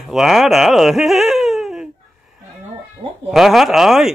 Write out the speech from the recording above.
Quá đã rồi. Thôi hết rồi.